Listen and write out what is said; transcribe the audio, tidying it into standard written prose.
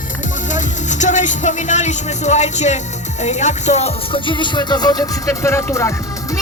Wczoraj wspominaliśmy, słuchajcie, jak to wchodziliśmy do wody przy temperaturach.